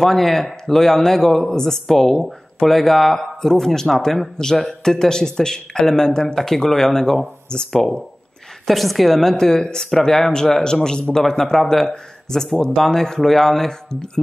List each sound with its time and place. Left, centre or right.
0.0 s a woman's voice: centre
8.6 s a woman's voice: centre